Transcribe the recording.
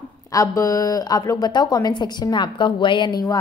अब आप लोग बताओ कमेंट सेक्शन में आपका हुआ या नहीं हुआ।